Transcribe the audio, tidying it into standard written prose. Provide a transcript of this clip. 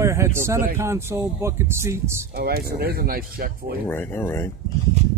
Had center console, bucket seats. All right, so there's a nice check for you. All right, all right.